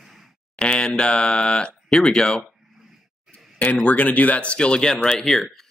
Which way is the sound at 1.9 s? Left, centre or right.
Centre.